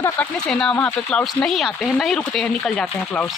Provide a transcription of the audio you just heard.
कटने से ना वहाँ पे क्लाउड्स नहीं आते हैं, नहीं रुकते हैं, निकल जाते हैं क्लाउड्स।